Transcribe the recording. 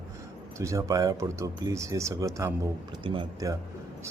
तुझ्या पाया पडतो, प्लीज हे सगळं थांबव. प्रतिमा आत्या.